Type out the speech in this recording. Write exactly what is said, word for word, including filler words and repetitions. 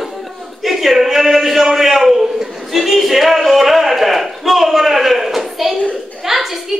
E chi era? Non è che diciamo reale? Si dice adorata, no adorata! Senti, qua c'è scritto.